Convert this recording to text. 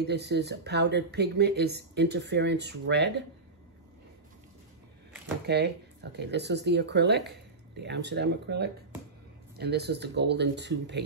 This is a powdered pigment, is Interference Red. Okay, this is the acrylic, the Amsterdam acrylic, and this is the golden tube paint.